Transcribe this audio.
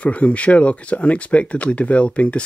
For whom Sherlock is unexpectedly developing.